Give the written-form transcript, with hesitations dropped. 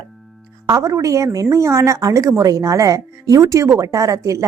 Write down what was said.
அவருடைய மென்மையான அணுகுமுறையினால யூடியூப் வட்டாரத்தில்.